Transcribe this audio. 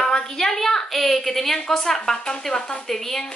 A Maquillalia, que tenían cosas bastante, bastante bien.